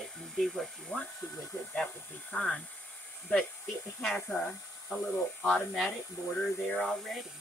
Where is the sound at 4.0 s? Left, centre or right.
Centre.